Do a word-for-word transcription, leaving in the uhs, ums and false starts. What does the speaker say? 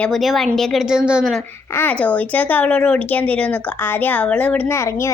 പുതിയ വണ്ടിയൊക്കെ എടുത്തെന്ന് തോന്നുന്നു. ആ ചോദിച്ചൊക്കെ അവളോട് ഓടിക്കാൻ തരുമെന്നൊക്കെ. ആദ്യം അവൾ ഇവിടുന്ന് ഇറങ്ങി.